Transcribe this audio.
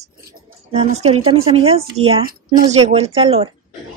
Nada más que ahorita, mis amigas, ya nos llegó el calor.